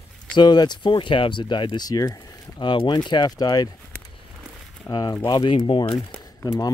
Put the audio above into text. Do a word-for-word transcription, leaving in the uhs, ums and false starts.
So that's four calves that died this year. Uh, one calf died uh, while being born. The mom